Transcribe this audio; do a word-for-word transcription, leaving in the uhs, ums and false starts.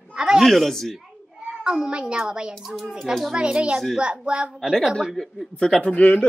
Aba Ye yalaze. Omumanyi naawe aba yazunze. Kati oba leero Yazunze. yagwa. Ate kati ffe katugende.